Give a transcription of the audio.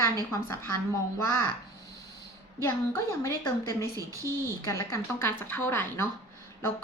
ในความสัมพันธ์มองว่า ยังไม่ได้เติมเต็มในสิ่งที่กันและกันต้องการสักเท่าไหร่เนาะแล้ว